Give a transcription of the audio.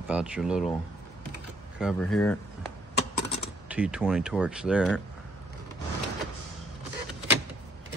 Out your little cover here. T20 Torx there.